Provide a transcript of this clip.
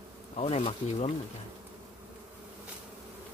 Ổ này mật nhiều lắm rồi trời.